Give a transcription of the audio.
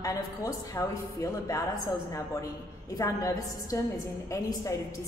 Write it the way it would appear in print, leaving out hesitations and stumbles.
And of course, how we feel about ourselves and our body. If our nervous system is in any state of